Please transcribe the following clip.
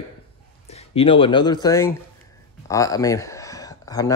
You know, another thing, I mean, I'm not.